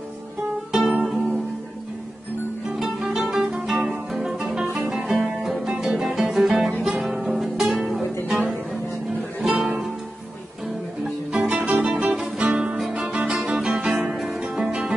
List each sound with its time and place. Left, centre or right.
0.7 s music: centre
2.7 s music: centre
9.4 s music: centre
11.3 s music: right
12.7 s music: centre